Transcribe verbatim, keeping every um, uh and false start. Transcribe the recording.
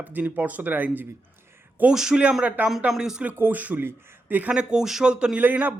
যিনি পর্ষদের আইনজীবী। কৌশলী আমরা টার্মটা আমরা ইউজ করি কৌশলী। এখানে কৌশল তো নিলেই না।